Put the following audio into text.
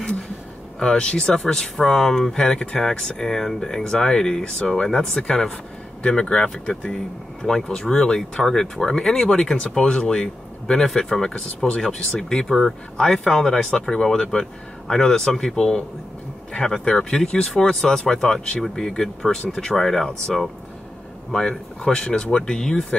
She suffers from panic attacks and anxiety, so, and that's the kind of demographic that the Blanquil's really targeted for. I mean, anybody can supposedly benefit from it because it supposedly helps you sleep deeper. I found that I slept pretty well with it, but I know that some people have a therapeutic use for it, so that's why I thought she would be a good person to try it out. So my question is, what do you think?